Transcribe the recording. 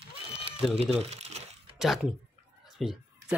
इथं बघ, इथं बघ, जा आतमध्ये, आतमध्ये. चल.